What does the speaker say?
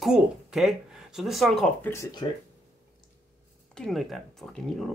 Cool, okay? So this song called Fix It Trick. Getting like that fucking, you know what